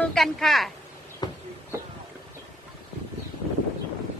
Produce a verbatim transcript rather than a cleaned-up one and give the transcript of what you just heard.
กันค่ะ